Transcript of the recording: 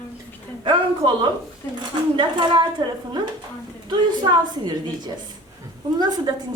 Ön kolun lateral tarafının duyusal sinir diyeceğiz. Bunu nasıl Latince